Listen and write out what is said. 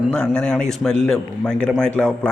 അങ്ങനെയാണ് ഈ സ്മെല്ല് ഭയങ്കരമായിട്ടുള്ള.